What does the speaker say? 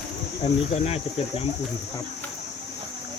อันนี้ก็น่าจะเป็นน้ำอุ่นครับ